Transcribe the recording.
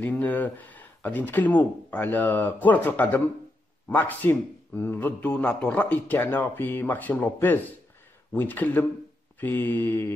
غادي نتكلموا على كرة القدم. ماكسيم، نردوا نعطوا الرأي تاعنا في ماكسيم لوبيز وين تكلم في.